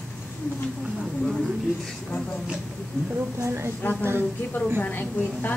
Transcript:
Perubahan Laba rugi, perubahan ekuitas.